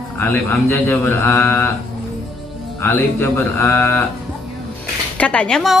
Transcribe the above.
Alif hamzah jabar A. Alif jabar A. Katanya mau.